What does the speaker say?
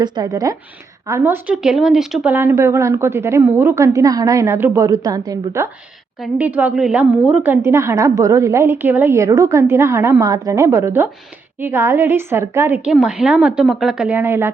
ತಿಳಿಸ್ತಾ ಇದ್ದಾರೆ. ಆಲ್ಮೋಸ್ಟ್ ಕೆಲವೊಂದಿಷ್ಟು ಫಲಾನುಭವಿಗಳು ಅನ್ಕೋತಿದ್ದಾರೆ, ಮೂರು ಕಂತಿನ ಹಣ ಏನಾದರೂ ಬರುತ್ತಾ ಅಂತ ಹೇಳ್ಬಿಟ್ಟು. ಖಂಡಿತವಾಗ್ಲೂ ಇಲ್ಲ, ಮೂರು ಕಂತಿನ ಹಣ ಬರೋದಿಲ್ಲ. ಇಲ್ಲಿ ಕೇವಲ ಎರಡು ಕಂತಿನ ಹಣ ಮಾತ್ರನೇ ಬರೋದು. ಈಗ ಆಲ್ರೆಡಿ ಸರ್ಕಾರಕ್ಕೆ ಮಹಿಳಾ ಮತ್ತು ಮಕ್ಕಳ ಕಲ್ಯಾಣ ಇಲಾಖೆ.